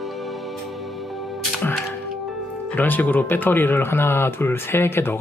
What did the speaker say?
이런 식으로 배터리를 하나, 둘, 세 개 넣어.